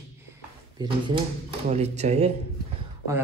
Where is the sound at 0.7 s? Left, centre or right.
Centre.